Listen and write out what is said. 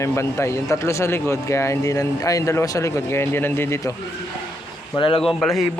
Yung bantay. Yung tatlo sa likod, kaya hindi yung dalawa sa likod, kaya hindi nandito. Malalago ang balahibo.